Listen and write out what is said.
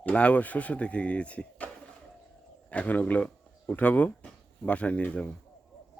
লাউ আর শস্য দেখে গিয়েছি, এখন ওগুলো উঠাবো, বাসায় নিয়ে যাব।